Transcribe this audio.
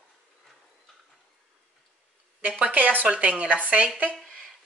Después que ya solté en el aceite,